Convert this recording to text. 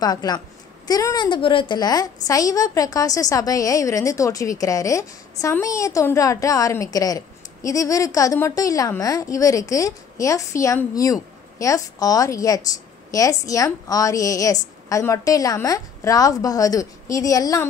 பார்க்கலாம். திருவனந்தபுரத்தில் சைவ பிரகாச சபையை இவர் வந்து தோற்றுவிக்கிறாரு. சமய தொண்டாற்ற ஆரம்பிக்கிறார். இது இவருக்கு அது மட்டும் இல்லாமல் இவருக்கு FMU, FRH, SMRAS, அது மட்டும் இல்லாமல் ராவ் பகதூர் இது எல்லாம்.